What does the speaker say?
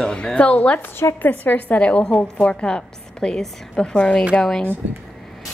So let's check this first that it will hold 4 cups, please, before we going.